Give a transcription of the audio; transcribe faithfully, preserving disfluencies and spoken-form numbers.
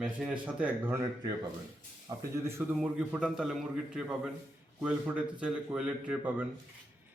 মেশিনের সাথে এক ধরনের ট্রে পাবেন। আপনি যদি শুধু মুরগি ফোটান তাহলে মুরগির ট্রে পাবেন, কোয়েল ফোটাতে চাইলে কোয়েলের ট্রে পাবেন।